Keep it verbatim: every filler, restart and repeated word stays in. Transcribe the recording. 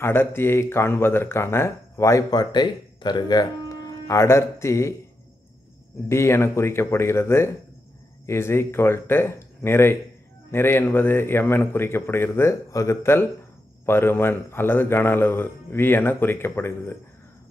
அடர்த்தியை காண்பதற்கான வாய்ப்பாட்டை தருக. அடர்த்தி டி என குறிக்கப்படுகிறது, is equal to நிறை, நிறை என்பது எம் என குறிக்கப்படுகிறது, வகுத்தல் பருமன் அல்லது கன அளவு வி என குறிக்கப்படுகிறது.